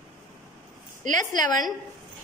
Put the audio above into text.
Less 11.